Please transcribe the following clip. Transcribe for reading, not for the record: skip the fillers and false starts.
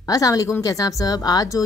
अस्सलाम वालेकुम, कैसे हैं आप सब। आज जो